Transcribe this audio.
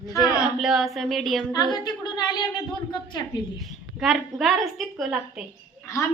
म्हणजे आपलं असं मीडियम. अगं, तिकडून आले, मी दोन कप चहा पिली. गार गारच तितकं लागते. हा.